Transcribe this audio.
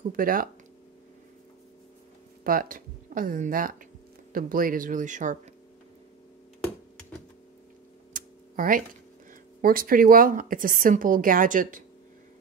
Scoop it up. But other than that, the blade is really sharp. All right, works pretty well. It's a simple gadget.